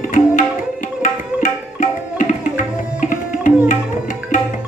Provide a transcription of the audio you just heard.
(no speech)